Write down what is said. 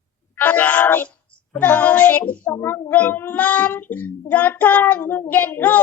সমগ্রম মাম যথা।